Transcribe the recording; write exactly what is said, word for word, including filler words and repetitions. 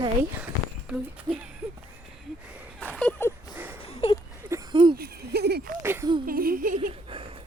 Okej.